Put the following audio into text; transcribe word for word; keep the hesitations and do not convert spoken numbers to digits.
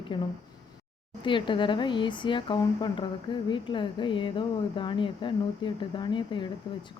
நூற்றி எட்டு தடவை ஈஸியாக கவுண்ட் பண்ணுறதுக்கு வீட்டில் இருக்க ஏதோ ஒரு தானியத்தை நூற்றி எட்டு தானியத்தை எடுத்து வச்சுக்கோ.